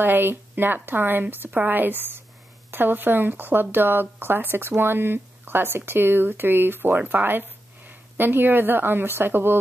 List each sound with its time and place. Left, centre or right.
0.0 s a woman's voice: right